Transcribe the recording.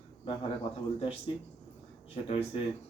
ব্যাপারে কথা বলতে আসছি। সেটা হচ্ছে